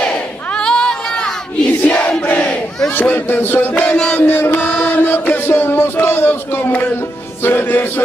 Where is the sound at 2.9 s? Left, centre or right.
Left.